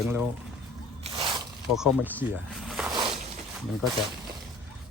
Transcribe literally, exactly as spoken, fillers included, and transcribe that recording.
แล้ว พอเข้ามาเขี่ย มันก็จะ